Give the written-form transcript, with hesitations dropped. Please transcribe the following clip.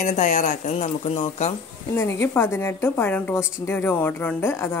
എങ്ങനെ തയ്യാറാക്കുന്നത് നമുക്ക് നോക്കാം. ഇന്നെനിക്ക് 18 പഴം റോസ്റ്റിന്റെ ഒരു ഓർഡറുണ്ട്. അതാണ്.